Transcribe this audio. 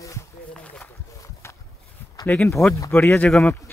लेकिन बहुत बढ़िया जगह में।